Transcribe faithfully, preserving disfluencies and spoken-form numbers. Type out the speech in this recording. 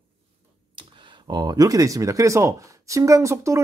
어, 이렇게 돼 있습니다. 그래서 침강 속도를